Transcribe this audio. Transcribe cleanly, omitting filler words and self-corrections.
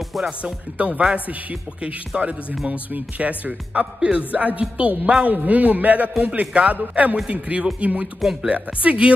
Coração. Então vai assistir, porque a história dos irmãos Winchester, apesar de tomar um rumo mega complicado, é muito incrível e muito completa. Seguindo.